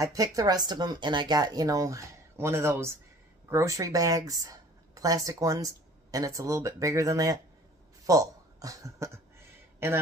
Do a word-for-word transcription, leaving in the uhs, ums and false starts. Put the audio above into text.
I picked the rest of them, and I got, you know, one of those grocery bags, plastic ones, and it's a little bit bigger than that, full. And I